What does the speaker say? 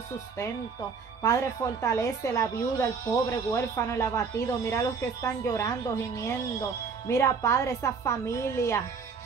Sustento. Padre, fortalece la viuda, el pobre huérfano, el abatido. Mira los que están llorando, gimiendo. Mira, Padre, esa familia.